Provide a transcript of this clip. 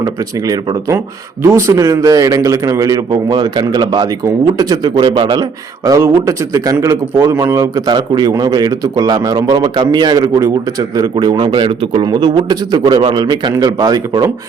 பிரச்சனைகள் ஏற்படுத்தும். தூசு நிறைந்த இடங்களுக்கு நம்ம வெளியில் போகும்போது அது கண்களை பாதிக்கும். ஊட்டச்சத்து குறைபாடால், அதாவது ஊட்டச்சத்து கண்களுக்கு போதுமான அளவுக்கு தரக்கூடிய உணவுகளை எடுத்துக்கொள்ளாமல் ரொம்ப ரொம்ப கம்மியாக இருக்கக்கூடிய ஊட்டச்சத்து இருக்கக்கூடிய உணவுகளை எடுத்துக்கொள்ளும் போது ஊட்டச்சத்து குறைபாடாலுமே கண்கள் பாதிக்கப்படும்.